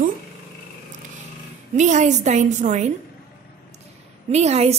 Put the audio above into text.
Wie heißt dein Freund? Wie heißt